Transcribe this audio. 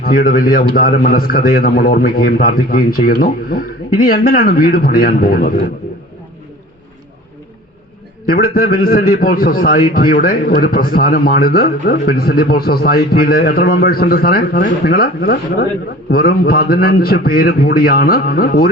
വ്യക്തിയുടെ വലിയ ഉദാര മനസ്കതയെ നമ്മൾ ഓർമ്മിക്കുകയും പ്രാർത്ഥിക്കുകയും ചെയ്യുന്നു. ഇനി എങ്ങനെയാണ് വീട് പണിയാൻ പോകുന്നത്? ഇവിടുത്തെ വിൻസെന്റ് പോൾ സൊസൈറ്റിയുടെ ഒരു പ്രസ്ഥാനമാണിത്. വിൻസെന്റ് പോൾ സൊസൈറ്റിയിലെ എത്ര മെമ്പേഴ്സ് ഉണ്ട് സാറേ? നിങ്ങള് വെറും 15 പേര് കൂടിയാണ്.